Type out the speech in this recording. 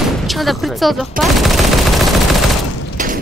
Мынада прицел жоқ па?